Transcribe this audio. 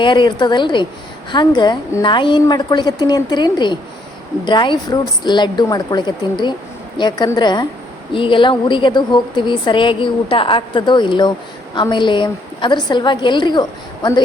ತಯಾರಿ ಇರ್ತದಲ್ರಿ. ಹಂಗೆ ನಾ ಏನು ಮಾಡ್ಕೊಳಿಕತ್ತೀನಿ ಅಂತೀರೇನು ರೀ? ಡ್ರೈ ಫ್ರೂಟ್ಸ್ ಲಡ್ಡು ಮಾಡ್ಕೊಳಿಕತ್ತೀನಿ ರೀ. ಯಾಕಂದ್ರೆ ಈಗೆಲ್ಲ ಊರಿಗದು ಹೋಗ್ತೀವಿ, ಸರಿಯಾಗಿ ಊಟ ಆಗ್ತದೋ ಇಲ್ಲೋ, ಆಮೇಲೆ ಅದ್ರ ಸಲುವಾಗಿ ಎಲ್ರಿಗೂ ಒಂದು.